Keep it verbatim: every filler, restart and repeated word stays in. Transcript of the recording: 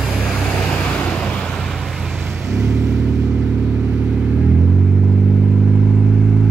(no speech)